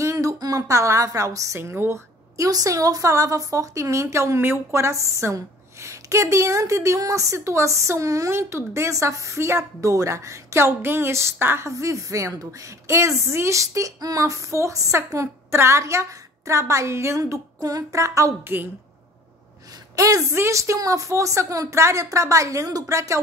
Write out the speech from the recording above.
Uma palavra ao Senhor, e o Senhor falava fortemente ao meu coração, que diante de uma situação muito desafiadora que alguém está vivendo, existe uma força contrária trabalhando contra alguém. Existe uma força contrária trabalhando para que